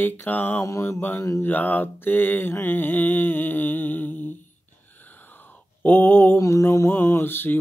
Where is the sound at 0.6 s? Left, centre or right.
Left.